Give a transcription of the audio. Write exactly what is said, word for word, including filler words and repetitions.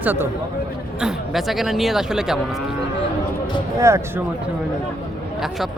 আচ্ছা, তো বেচা কেনা নিয়ে আসলে কেমন আজকে? একশো মাত্র হয়ে যাবে। এক সপ্তাহ।